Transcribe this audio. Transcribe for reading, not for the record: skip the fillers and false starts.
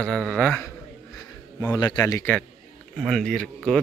र मौलाकालिका मन्दिरको।